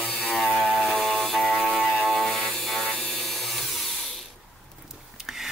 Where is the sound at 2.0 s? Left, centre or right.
Centre.